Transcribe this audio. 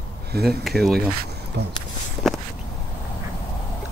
Is it Coolio?